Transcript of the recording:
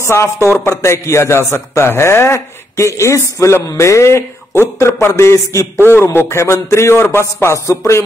साफ तौर पर तय किया जा सकता है कि इस फिल्म में उत्तर प्रदेश की पूर्व मुख्यमंत्री और बसपा सुप्रीमो।